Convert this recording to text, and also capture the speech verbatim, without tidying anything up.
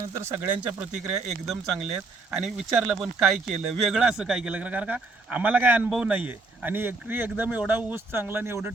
नंतर सगळ्यांच्या प्रतिक्रिया एकदम चांगल्या आहेत आणि विचारलं पण काय केलं वेगळं, असं काय केलं, कारण का आम्हाला काय अनुभव नाही आहे आणि एकरी एकदम एवढा ऊस चांगला आणि एवढं.